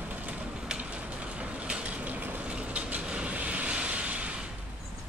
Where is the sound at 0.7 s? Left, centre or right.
Centre.